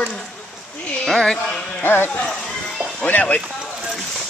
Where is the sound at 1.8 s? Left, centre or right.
Left.